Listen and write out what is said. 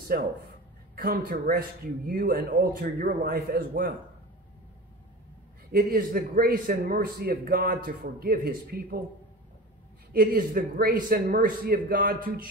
Himself come to rescue you and alter your life as well. It is the grace and mercy of God to forgive his people. It is the grace and mercy of God to